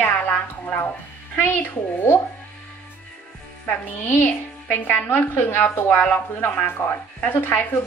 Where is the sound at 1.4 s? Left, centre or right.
Left.